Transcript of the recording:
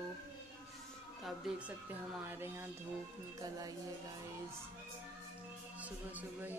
तो आप देख सकते हैं हमारे यहाँ धूप निकल आई है गाइस, सुबह सुबह।